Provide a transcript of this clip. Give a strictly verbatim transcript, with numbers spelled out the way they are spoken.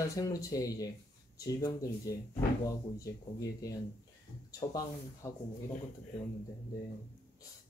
생물체의 이제 질병들 이제 공부하고 이제 거기에 대한 처방하고 뭐 이런 것도 배웠는데, 근데.